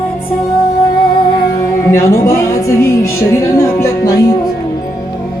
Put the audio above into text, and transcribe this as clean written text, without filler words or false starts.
ज्ञानोबा आजही शरीरानं आपल्यात नाहीत.